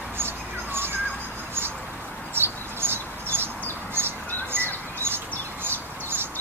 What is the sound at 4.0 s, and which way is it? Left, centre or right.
Bird, right.